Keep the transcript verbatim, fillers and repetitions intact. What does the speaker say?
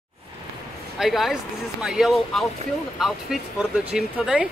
Hi guys, this is my yellow outfield outfit for the gym today.